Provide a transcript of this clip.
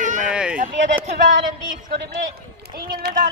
Nej. Där blev det tyvärr en disk och det blir ingen medalj.